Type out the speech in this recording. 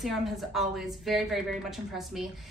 Serum has always very, very, very much impressed me.